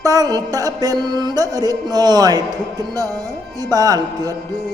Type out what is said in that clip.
ตั้งแต่เป็นเด็กน้อยทุกข์จนได้บ้านเกิดอยู